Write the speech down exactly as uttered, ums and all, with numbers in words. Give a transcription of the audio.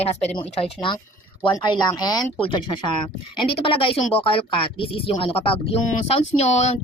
Pwede mong i-charge ng one hour lang and full charge na siya. And dito pala guys yung vocal cut. This is yung ano, kapag yung sounds nyo,